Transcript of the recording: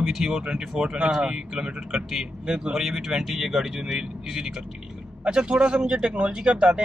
भी थी वो 24 23 किलोमीटर करती है। बिल्कुल। और ये भी 20, ये गाड़ी जो मेरी इजीली करती है। अच्छा, थोड़ा सा मुझे टेक्नोलॉजी का बता दें।